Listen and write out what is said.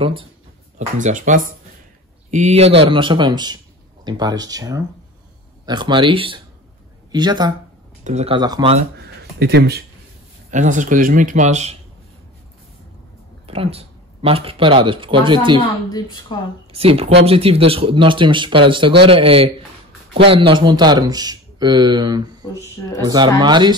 Pronto, otimizar o espaço. E agora nós só vamos limpar este chão, arrumar isto e já está. Temos a casa arrumada e temos as nossas coisas muito mais, pronto, mais preparadas, porque o objetivo... Mais à mão de ir buscar. Sim, porque o objetivo de nós termos preparado isto agora é quando nós montarmos os armários.